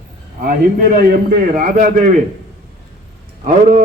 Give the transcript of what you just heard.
ಆ ಹಿಂದಿನ MD Radhadevi ಅವರು.